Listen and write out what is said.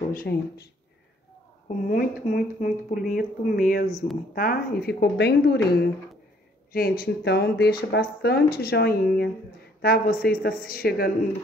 Gente. Ficou muito, muito, muito bonito mesmo, tá? E ficou bem durinho. Gente, então, deixa bastante joinha, tá? Você está chegando no